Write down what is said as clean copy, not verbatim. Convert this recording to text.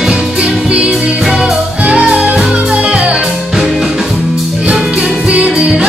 You can feel it all over. You can feel it.